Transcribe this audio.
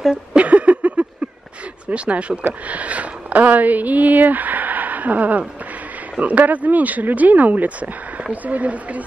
Смешная шутка. И гораздо меньше людей на улице. Но сегодня воскресенье.